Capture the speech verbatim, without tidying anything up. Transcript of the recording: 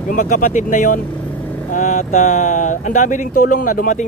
Yung magkapatid na yon. At uh, ang dami ding tulong na dumating.